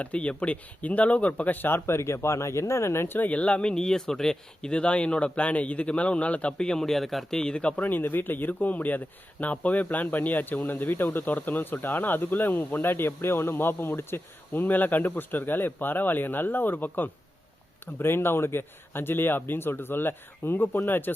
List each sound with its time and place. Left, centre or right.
0.0 s a man's voice: left
3.2 s speech: left
7.9 s a man's voice: left